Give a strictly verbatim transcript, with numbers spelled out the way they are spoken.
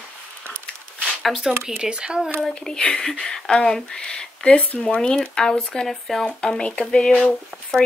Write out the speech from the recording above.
I'm still in P Js. Hello, hello, kitty. um, this morning I was gonna film a makeup video for